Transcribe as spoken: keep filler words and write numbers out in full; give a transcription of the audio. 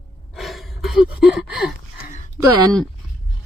ด้วยอัน